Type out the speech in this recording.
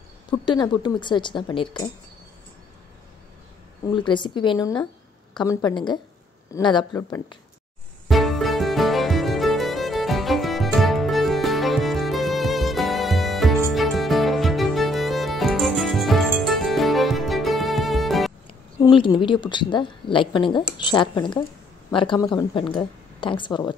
புட்டு நான் புட்டு மிக்ஸை வச்சு தான் பண்ணியிருக்கேன். உங்களுக்கு ரெசிபி வேணும்னா கமெண்ட் பண்ணுங்கள், நான் அதை அப்லோட் பண்ணுறேன். உங்களுக்கு இந்த வீடியோ பிடிச்சிருந்தா லைக் பண்ணுங்கள், ஷேர் பண்ணுங்கள், மறக்காமல் கமெண்ட் பண்ணுங்கள். Thanks for வாட்சிங்.